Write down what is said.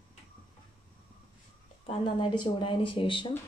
Pan നന്നായിട്ട് ചൂടായതിന് ശേഷം.